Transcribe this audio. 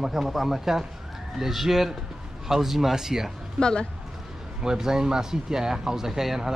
مەطعەمەکە لە ژێر حەوزی ماسیە. بەڵێ. وای بزانین ماسی تایە حەوزەکە یان.